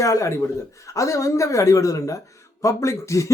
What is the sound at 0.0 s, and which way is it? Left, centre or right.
A man's voice, left.